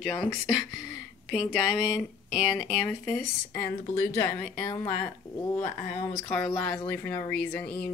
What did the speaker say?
Junks, Pink Diamond and Amethyst, and the Blue Diamond and I almost call her Lazuli for no reason. You